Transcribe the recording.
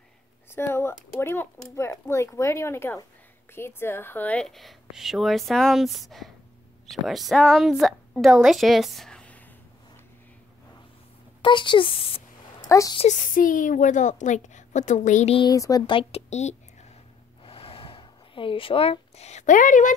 So, what do you want? Where do you want to go? Pizza Hut. Sure sounds delicious. Let's just see where what the ladies would like to eat. Are you sure? We already went.